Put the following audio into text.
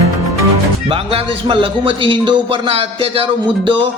બાંગ્લાદેશમાં લઘુમતી હિન્દુઓ ઉપરના અત્યાચારો મુદ્દો.